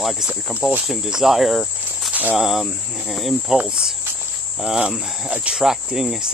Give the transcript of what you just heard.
Like I said, compulsion, desire, impulse, attracting.